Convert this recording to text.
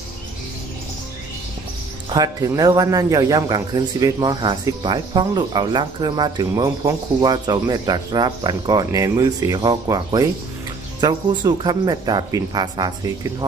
ႁွတ်ႈထိုင်ၼႂ်းဝၼ်းၼၼ်ႉယဝ်ႉ ယၢမ်းၵၢင်ၶိုၼ်း 11 မူင်း 50 ပၢႆ ၽွင်းလုၵ်ႉဢဝ်လၢင်းၶိူဝ်းမႃးထိုင်မိူင်းၽူင်း ၶူးဝႃးၸဝ်ႈမဵတ်ႉတႃႇတြႃးပၼ်ၵေႃႈ ၼႄမိုဝ်းသေႁေႃးၵႂႃႇၵူၺ်း။ ၸဝ်ႈၶူးသုၶမ်းမဵတ်ႉတႃႇ ပိၼ်ႇၽႃႇသႃႇသေ ၶိုၼ်းႁေႃး